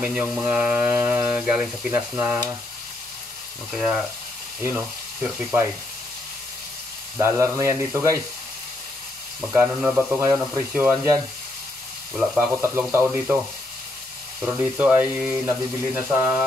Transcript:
Yung mga galing sa Pinas na kaya, yun o, certified. Dollar na yan dito, guys. Magkano na ba ito ngayon ang presyohan dyan? Wala pa ako 3 taon dito. Pero dito ay nabibili na sa